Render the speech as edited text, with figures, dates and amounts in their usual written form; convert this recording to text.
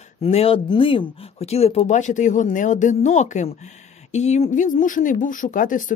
не одним, хотіли побачити його не одиноким. І він змушений був шукати собі.